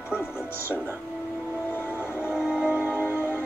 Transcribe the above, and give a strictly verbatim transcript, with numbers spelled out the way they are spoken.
Improvements sooner.